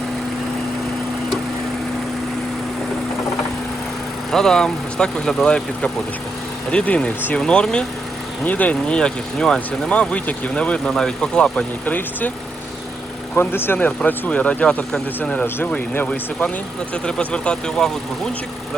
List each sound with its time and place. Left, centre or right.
4.3 s speech: centre
8.4 s speech: left
13.3 s speech: left
16.9 s speech: centre